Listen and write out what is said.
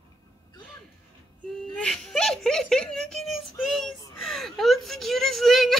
Look at his face. That was the cutest thing.